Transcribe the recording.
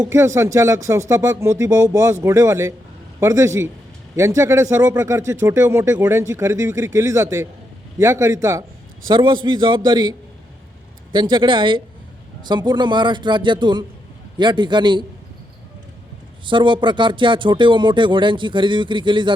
मुख्य संचालक संस्थापक मोतीभाऊ बॉस घोडेवाले परदेशी यांच्याकडे सर्व प्रकारचे छोटे व मोठे घोड्यांची खरेदी विक्री केली जाते. याकरिता सर्वस्वी जबाबदारी त्यांच्याकडे आहे. संपूर्ण महाराष्ट्र राज्यातून या ठिकाणी सर्व प्रकारच्या छोटे व मोठे घोड्यांची खरेदी विक्री केली जाते.